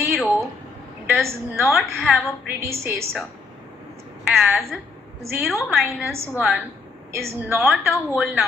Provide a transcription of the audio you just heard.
0 does not have a predecessor, as 0 minus 1 is not a whole number.